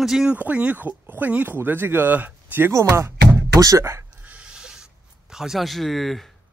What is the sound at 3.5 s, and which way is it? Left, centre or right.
Speech, right.